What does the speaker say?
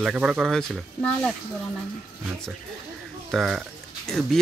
লেখাপড়া করা হয়েছিল? না, লেখাপড়া নাই। আচ্ছা, তা বিয়ে।